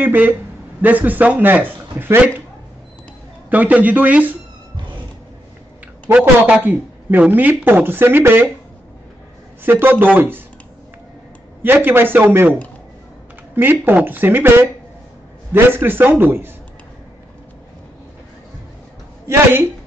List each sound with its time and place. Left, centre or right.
0.0 s speech: right
3.4 s speech: right
6.1 s speech: centre
9.6 s speech: right
11.6 s speech: right
13.6 s speech: right
19.2 s a woman's voice: right